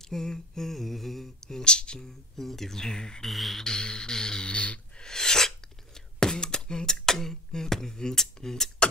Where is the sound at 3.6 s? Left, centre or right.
Left.